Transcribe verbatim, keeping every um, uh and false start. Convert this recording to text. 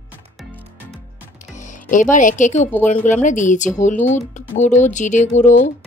এবার একে একে উপকরণগুলো আমরা দিয়েছি, হলুদ গুঁড়ো, জিরে গুঁড়ো।